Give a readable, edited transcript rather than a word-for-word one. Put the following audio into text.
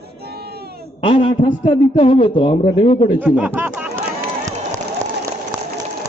আর 28টা দিতে হবে তো, আমরা নেমে পড়েছি মাঠে।